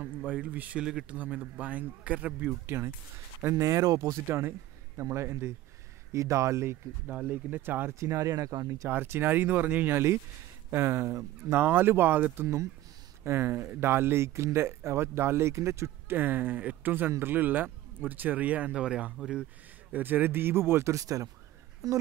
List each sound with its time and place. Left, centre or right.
0.2 s speech: right
0.8 s speech: centre
1.1 s speech: right
2.6 s speech: right
3.5 s speech: right
4.3 s a sound: right
5.0 s speech: right
7.1 s speech: right
7.9 s speech: right
8.8 s speech: right
12.4 s speech: right
16.2 s speech: right; by 19.4 s centre
19.9 s speech: right
20.9 s speech: right